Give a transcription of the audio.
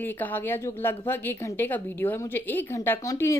लिए कहा गया, जो लगभग 1 घंटे का वीडियो है। मुझे 1 घंटा कंटिन्यू।